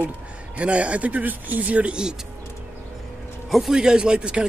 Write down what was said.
And I think they're just easier to eat. Hopefully you guys like this kind of